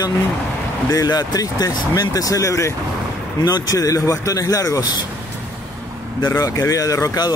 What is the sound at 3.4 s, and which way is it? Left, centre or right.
Speech, left.